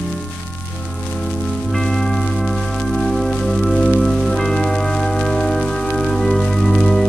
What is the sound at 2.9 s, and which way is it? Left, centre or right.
Music, centre.